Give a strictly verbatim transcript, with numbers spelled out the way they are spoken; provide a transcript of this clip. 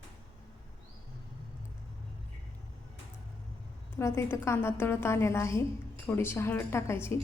तर आता इथं कांदा तळत आलेला आहे, थोडीशी हळद टाकायची.